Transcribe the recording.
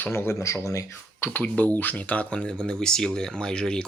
Ну, видно, що вони чуть-чуть беушні, так, вони висіли майже рік.